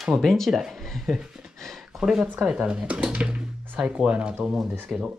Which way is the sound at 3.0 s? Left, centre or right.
Right.